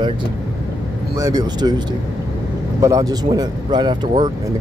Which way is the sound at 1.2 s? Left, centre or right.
Centre.